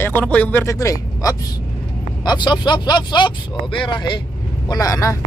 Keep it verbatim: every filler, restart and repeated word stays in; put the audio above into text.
Ako na po yung vertex dire. Ops. Ops, ops, ops, ops, ops. O, bera eh. Wala na.